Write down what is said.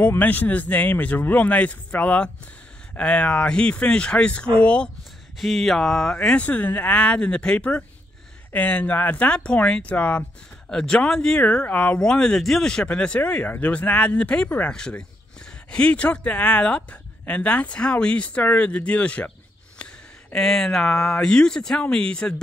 Won't mention his name. He's a real nice fella. He finished high school. He answered an ad in the paper. And at that point, John Deere wanted a dealership in this area. There was an ad in the paper, actually. He took the ad up, and that's how he started the dealership. And he used to tell me, he said,